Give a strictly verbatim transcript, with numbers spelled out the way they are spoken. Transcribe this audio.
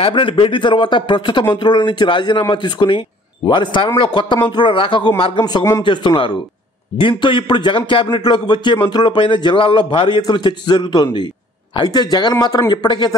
Cabinet భేటీ తర్వాత ప్రస్తుత మంత్రుల నుంచి రాజీనామా తీసుకుని వారి స్థానంలో కొత్త మంత్రుల రాకకు మార్గం సుగమం చేస్తున్నారు. దీంతో ఇప్పుడు జగన్ కేబినెట్లోకి వచ్చే మంత్రులపైన జిల్లాల్లో భారీ ఎత్తున చర్చ జరుగుతోంది. అయితే జగన్ మాత్రం ఇప్పటికే.